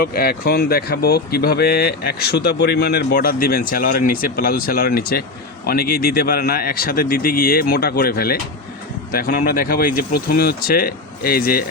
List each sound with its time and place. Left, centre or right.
0.0 s speech: left
10.0 s speech: left
10.2 s speech: left